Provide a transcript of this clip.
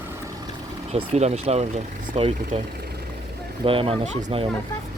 Przez chwilę myślałem, że stoi tutaj BMA naszych znajomych.